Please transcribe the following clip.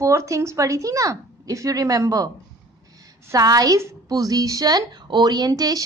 Four things पढ़ी थी ना, if you remember, size, position, orientation.